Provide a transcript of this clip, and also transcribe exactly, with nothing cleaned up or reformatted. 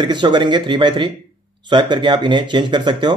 तरीके से शो करेंगे three by three. Swipe करके आप इन्हें चेंज कर सकते हो।